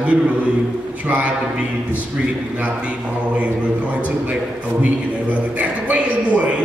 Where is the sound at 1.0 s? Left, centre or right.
Centre.